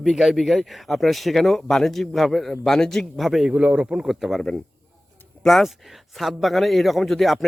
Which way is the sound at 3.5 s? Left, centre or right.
Right.